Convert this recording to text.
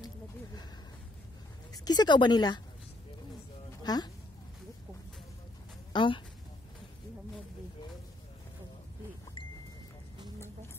Kisa ka ba nila? Ha? Oh.